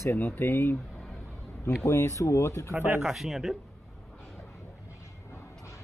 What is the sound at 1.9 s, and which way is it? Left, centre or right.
Speech, left.